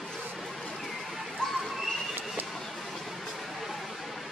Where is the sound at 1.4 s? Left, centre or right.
Left.